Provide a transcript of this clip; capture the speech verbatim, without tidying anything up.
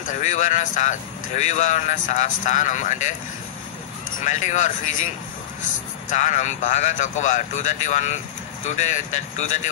ద్రవీభరణ స్థా ద్రవీభవన స్థానం అంటే melting are freezing స్థానం బాగా తక్కువ, two thirty one two two thirty.